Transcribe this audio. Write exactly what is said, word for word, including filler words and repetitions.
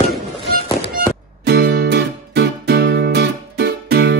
(no speech)